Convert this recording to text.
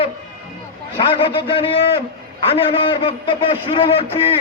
স্বাগত জানিয়ে আমি আমার বক্তব্য শুরু করছি।